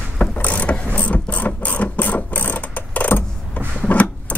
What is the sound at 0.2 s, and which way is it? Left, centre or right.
Ratchet, left.